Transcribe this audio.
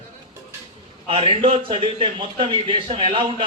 ఆ రెండో చదివితే మొత్తం ఈ దేశం ఎలా ఉండాలి.